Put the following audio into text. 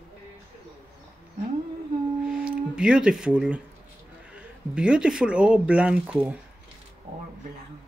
Beautiful. Beautiful oro blanco. Oro blanco.